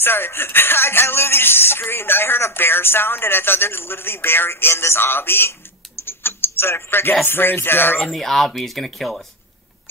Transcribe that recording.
Sorry, I literally just screamed. I heard a bear sound, and I thought there's literally bear in this obby. So I freaking Yes, there is bear in the obby. He's gonna kill us.